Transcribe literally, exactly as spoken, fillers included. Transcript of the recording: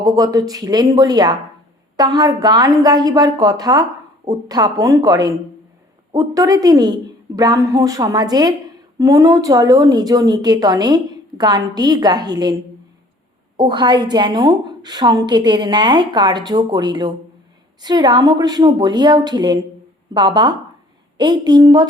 অবগত ছিলেন বলিয়া তাহার গান গাহিবার কথা উত্থাপন করেন। উত্তরে তিনি ব্রাহ্ম সমাজের মনোচল নিজ নিকেতনে গানটি গাহিলেন। উহাই যেন সংকেতের ন্যায় কার্য করিল। শ্রীরামকৃষ্ণ বলিয়া উঠিলেন, বাবা, এই তিন বছর।